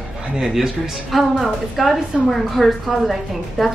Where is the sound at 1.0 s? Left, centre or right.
Centre.